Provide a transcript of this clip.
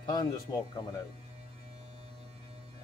Tons of smoke coming out.